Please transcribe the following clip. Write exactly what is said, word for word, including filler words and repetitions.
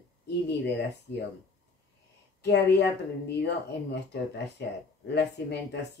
y liberación que había aprendido en nuestro taller. La cimentación.